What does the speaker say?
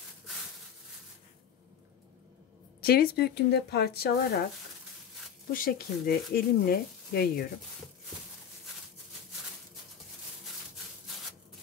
Ceviz büyüklüğünde parça alarak bu şekilde elimle yayıyorum.